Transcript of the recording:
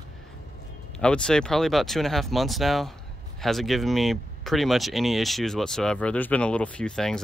I would say probably about 2.5 months now. Hasn't given me pretty much any issues whatsoever. There's been a little few things.